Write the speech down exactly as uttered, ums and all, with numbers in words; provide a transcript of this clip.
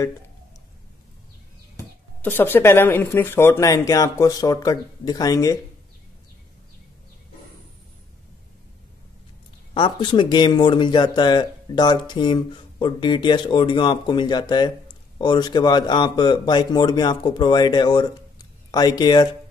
तो सबसे पहले हम Infinix hot nine के आपको शॉर्टकट दिखाएंगे। आपको इसमें गेम मोड मिल जाता है, डार्क थीम और D T S audio आपको मिल जाता है। और उसके बाद आप बाइक मोड भी आपको प्रोवाइड है और आई केयर।